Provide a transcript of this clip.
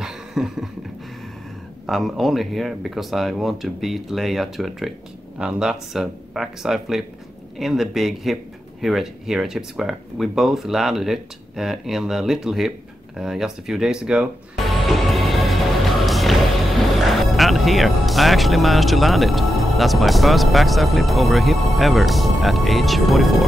I'm only here because I want to beat Leia to a trick, and that's a backside flip in the big hip here at Hipsquare. We both landed it in the little hip just a few days ago. And here I actually managed to land it. That's my first backside flip over a hip ever at age 44.